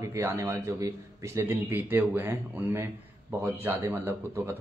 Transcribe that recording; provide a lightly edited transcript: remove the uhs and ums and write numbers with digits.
क्योंकि आने वाले जो भी पिछले दिन बीते हुए हैं उनमें बहुत ज़्यादा मतलब कुत्तों का।